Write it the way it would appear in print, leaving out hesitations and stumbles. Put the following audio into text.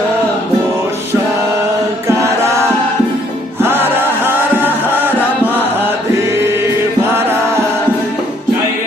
Shambho Shankara Hara Hara Hara Mahadevara.